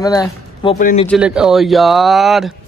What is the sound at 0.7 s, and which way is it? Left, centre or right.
Speech, left.